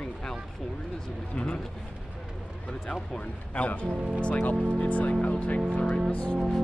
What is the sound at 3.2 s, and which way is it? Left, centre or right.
Speech, left.